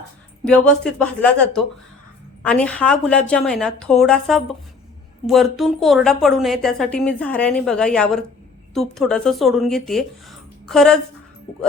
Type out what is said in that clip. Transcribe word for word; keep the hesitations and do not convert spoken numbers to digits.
व्यवस्थित भाजला जातो. आणि हा गुलाबजाम आहे ना थोडासा वरतून कोरडा पडू नये त्यासाठी मी झाऱ्याने बघा यावर तूप थोडंसं सोडून घेते. खरंच.